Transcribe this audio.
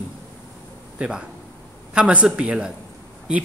对吧？他们是别人。你。